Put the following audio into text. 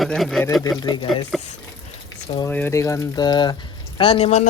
ಬೇರೆದಿಲ್ರಿ guys. So ಇವ್ರಿಗೊಂದು ನಿಮ್ಮನ್ನ.